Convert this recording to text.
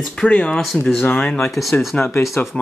It's pretty awesome design. Like I said, it's not based off